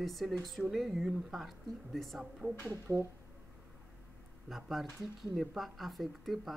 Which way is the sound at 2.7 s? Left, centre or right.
Right.